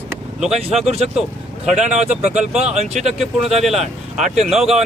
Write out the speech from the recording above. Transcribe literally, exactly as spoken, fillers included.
लोकांची सेवा करू शकतो? खर्डा नावाचा प्रकल्प ऐंशी टक्के पूर्ण झालेला आहे. आठ ते नऊ गावांना.